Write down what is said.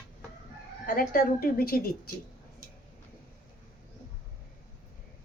আর একটা রুটি বিছিয়ে দিচ্ছি।